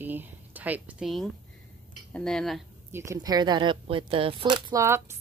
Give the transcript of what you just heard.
Type thing. And then you can pair that up with the flip-flops.